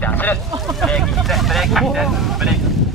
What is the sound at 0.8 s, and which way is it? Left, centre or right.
Speech, centre.